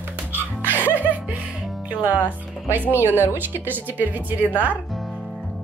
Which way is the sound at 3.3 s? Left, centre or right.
Right.